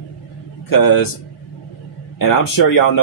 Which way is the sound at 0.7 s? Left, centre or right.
Left.